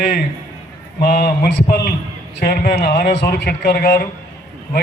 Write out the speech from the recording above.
మా municipal chairman Anand Swaroop Shetkar గారు.